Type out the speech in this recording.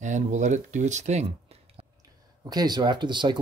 And we'll let it do its thing. Okay, so after the cycle